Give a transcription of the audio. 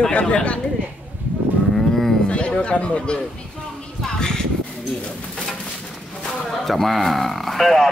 เดียวกันหมดเลย จับมา